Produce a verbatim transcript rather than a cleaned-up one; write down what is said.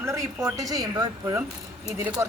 നമ്മൾ റിപ്പോർട്ട് ചെയ്യുമ്പോൾ എപ്പോഴും ഇതിൽ കുറച്ച്.